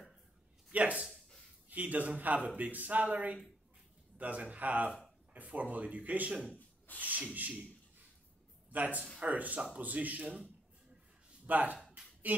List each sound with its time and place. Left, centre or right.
0.7 s a man's voice: right
8.7 s a man's voice: right
11.4 s speech: right